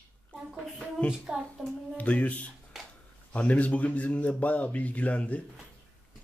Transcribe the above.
Ben kostümümü çıkarttım. Bunları. Bu da 100. Annemiz bugün bizimle bayağı bir ilgilendi.